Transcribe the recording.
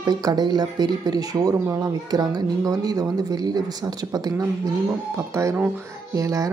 போய் கடையில் பெரிய பெரிய ஷோரூம்லலாம் விற்கிறாங்க. நீங்கள் வந்து இதை வந்து வெளியில் விசாரித்து பார்த்தீங்கன்னா மினிமம் 10,000 7,000.